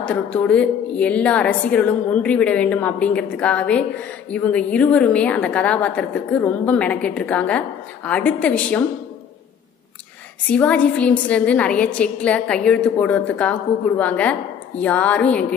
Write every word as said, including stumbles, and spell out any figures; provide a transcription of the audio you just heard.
கதாபாத்திரத்தோடு எல்லா ரசிகர்களும் ஒன்றிவிட வேண்டும் அப்படிங்கிறதுக்காகவே இவங்க இருவருமே அந்த கதாபாத்திரத்திற்கு ரொம்ப மெனக்கெட்டிருக்காங்க. அடுத்த விஷயம், சிவாஜி ஃபிலிம்ஸ்லேருந்து நிறைய செக்கில் கையெழுத்து போடுறதுக்காக கூப்பிடுவாங்க. யாரும் என்கிட்ட